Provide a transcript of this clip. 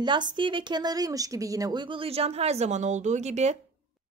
Lastiği ve kenarıymış gibi yine uygulayacağım, her zaman olduğu gibi.